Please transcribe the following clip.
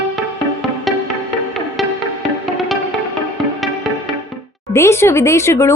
ದೇಶ ವಿದೇಶಗಳು.